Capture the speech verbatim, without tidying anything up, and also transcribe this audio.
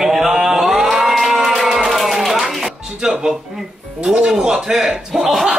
진짜 막 터질 것 같아.